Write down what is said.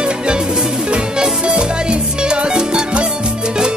Me acostumbré a sus caricias, a sus.